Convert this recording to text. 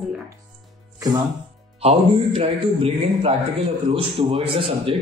Okay, ma'am. How do you try to bring in practical approach towards the subject?